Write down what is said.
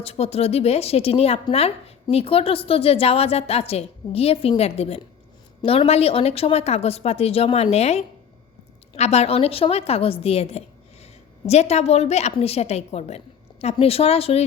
কাগজপত্র দিবে সেটি নিয়ে আপনার নিকটস্থ যে জাওয়াজাত আছে গিয়ে ফিঙ্গার দিবেন। নর্মালি অনেক সময় কাগজপাতি জমা নেয়, আবার অনেক সময় কাগজ দিয়ে দেয়। যেটা বলবে আপনি সেটাই করবেন। আপনি সরাসরি।